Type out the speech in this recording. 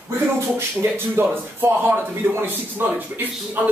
We can all talk shit and get $2. Far harder to be the one who seeks knowledge. But if she